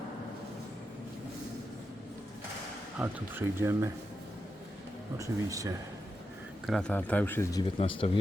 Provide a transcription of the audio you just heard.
A tu przejdziemy. Oczywiście krata ta już jest XIX.